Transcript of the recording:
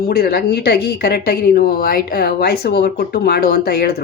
ಮೂಡಿರಲ್ಲ, ನೀಟಾಗಿ ಕರೆಕ್ಟಾಗಿ ನೀನು ವಾಯ್ಸ್ ಓವರ್ ಕೊಟ್ಟು ಮಾಡು ಅಂತ ಹೇಳಿದ್ರು.